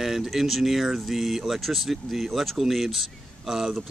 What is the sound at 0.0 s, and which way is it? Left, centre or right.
Speech, centre.